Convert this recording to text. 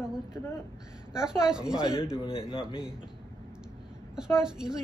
I lift it up. That's why it's easier. I'm glad you're doing it and not me. That's why it's easier.